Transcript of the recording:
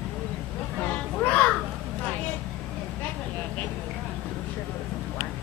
Real fast. Take it. Back.